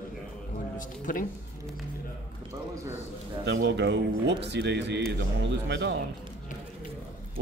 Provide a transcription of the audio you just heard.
We're just putting. Then we'll go whoopsie daisy. Don't want to lose my dog.